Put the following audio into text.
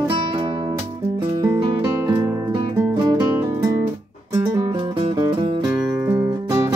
(no speech)